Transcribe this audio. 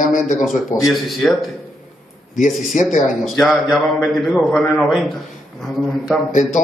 Con su esposa? 17. 17 años. Ya van 20 y pico, fue en el 90. Nosotros nos juntamos. Entonces,